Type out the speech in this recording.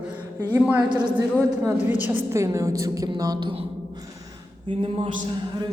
Її мають розділити на дві частини, оцю кімнату. І нема ще.